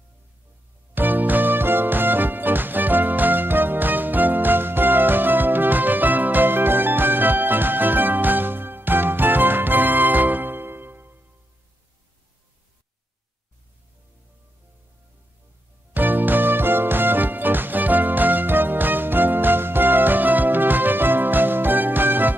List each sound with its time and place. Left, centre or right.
0.9 s music: right
15.9 s music: right